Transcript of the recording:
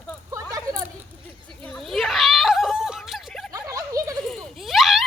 নিয়ে যাবে কিন্তু।